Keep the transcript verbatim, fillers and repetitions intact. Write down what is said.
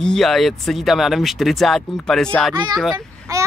A je, sedí tam, já nevím, čtyřicátník, padesátník, ty vole. A já.